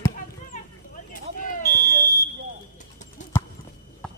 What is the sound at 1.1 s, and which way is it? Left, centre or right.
Smoke detector, left.